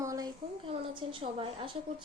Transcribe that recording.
আলাইকুম, কেমন আছেন সবাই? আশা করছি।